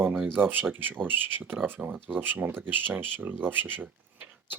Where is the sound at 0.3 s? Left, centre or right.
Right.